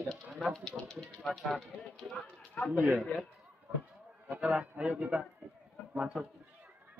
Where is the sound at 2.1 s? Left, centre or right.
Centre.